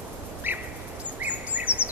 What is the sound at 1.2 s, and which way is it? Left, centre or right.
Bird vocalization, right.